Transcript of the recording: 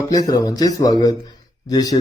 आपल्या सर्वांचे स्वागत. जय.